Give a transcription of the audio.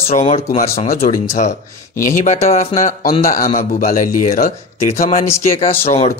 श्रवण कुमारसँग जोडिन्छ। यहीँबाट आफ्ना अन्धा आमा बुबालाई लिएर तीर्थमा निस्किएका श्रवण।